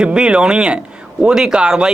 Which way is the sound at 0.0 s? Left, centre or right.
Centre.